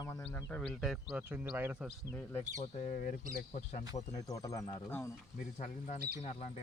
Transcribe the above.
మంది ఏంటంటే విల్ట్ ఎక్కువ వచ్చింది, వైరస్ వచ్చింది, లేకపోతే వేరుకుళ్ళు ఎక్కువ వచ్చి చనిపోతున్నాయి తోటలు అన్నారు. అవును. మీరు చల్లిన దానికి అట్లాంటి.